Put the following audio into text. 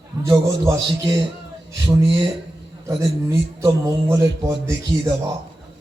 জগৎবাসীকে শুনিয়ে তাদের নিত্য মঙ্গলের পথ দেখিয়ে দেওয়া।